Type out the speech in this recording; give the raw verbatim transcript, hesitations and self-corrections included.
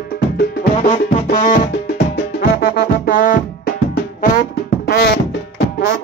(no speech)